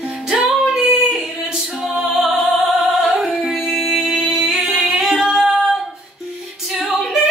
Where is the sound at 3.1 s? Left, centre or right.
Centre.